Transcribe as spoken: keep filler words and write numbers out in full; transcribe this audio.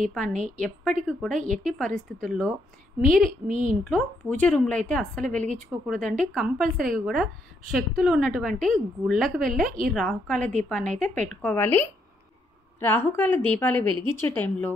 దీపాన్ని ఎప్పటికీ కూడా ఎట్టి పరిస్థితుల్లో మీరు మీ ఇంట్లో పూజ రూమ్లో అయితే అస్సలు వెలిగించుకోకూడదండి. కంపల్సరీగా కూడా శక్తులు ఉన్నటువంటి గుళ్ళకు వెళ్ళే ఈ రాహుకాల దీపాన్ని అయితే పెట్టుకోవాలి. రాహుకాల దీపాలు వెలిగించే టైంలో.